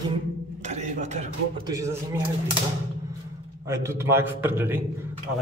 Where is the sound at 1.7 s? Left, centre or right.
Centre.